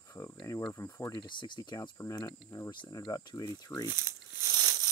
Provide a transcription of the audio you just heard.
Anywhere from 40 to 60 counts per minute. Now we're sitting at about 283.